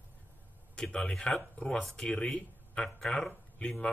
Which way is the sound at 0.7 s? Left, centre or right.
Centre.